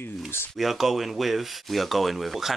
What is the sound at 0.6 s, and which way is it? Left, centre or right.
Speech, centre.